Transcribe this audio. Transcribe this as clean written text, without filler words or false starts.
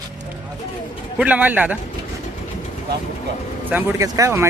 कुठला माल दादा? चांबुडक्याच काय भाव?